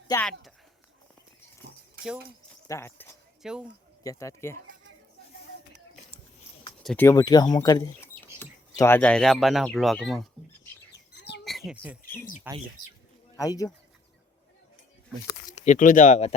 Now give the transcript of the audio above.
TAT કેવું TAT કેવું કે ટાટ કે ચટીયો બટીયો હમો કરી દે. તો આજ આયરા આવવાના બ્લોગમાં. આવી જા, આવી જો, એટલું જ આવે.